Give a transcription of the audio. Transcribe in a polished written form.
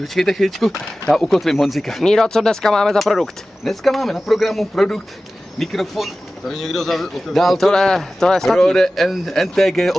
Počkejte chvíličku, já ukotvím Honzíka. Míro, co dneska máme za produkt? Dneska máme na programu produkt mikrofon. Tady někdo Dál To je stativ. Rode NTG.